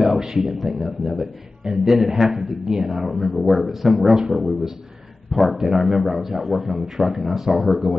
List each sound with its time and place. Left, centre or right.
0.2 s a man's voice: centre